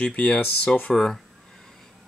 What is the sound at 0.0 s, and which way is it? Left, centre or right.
Speech, left.